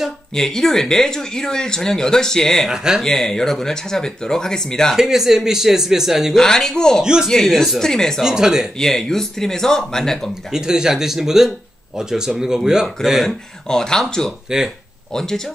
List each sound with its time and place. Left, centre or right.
0.3 s speech: centre
2.7 s speech: centre
3.0 s speech: centre
4.9 s speech: centre
6.3 s speech: centre
7.0 s speech: centre
7.2 s speech: centre
8.2 s speech: centre
8.7 s speech: centre
10.5 s speech: centre